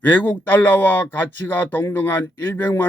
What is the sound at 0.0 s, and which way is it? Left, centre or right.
A man's voice, left.